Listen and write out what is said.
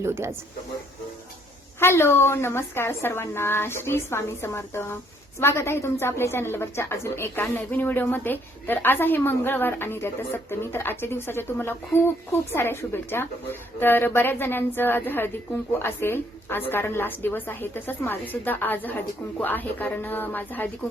होते आज. हॅलो, नमस्कार सर्वांना, श्री स्वामी समर्थ. स्वागत आहे तुमचं आपल्या चॅनलवरच्या अजून एका नवीन व्हिडिओमध्ये. तर आज आहे मंगळवार आणि रथसप्तमी. तर आजच्या दिवसाच्या तुम्हाला खूप खूप साऱ्या शुभेच्छा. तर बऱ्याच जणांचं आज हळदी कुंकू असेल आज, कारण लास्ट दिवस आहे. तसंच माझं सुद्धा आज हळदी कुंकू आहे, कारण माझं हळदी कुंकू.